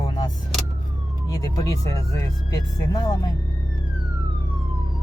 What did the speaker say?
У нас їде поліція з спецсигналами.